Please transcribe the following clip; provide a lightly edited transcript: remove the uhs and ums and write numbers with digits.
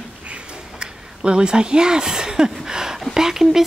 Lily's like, yes, I'm back in business.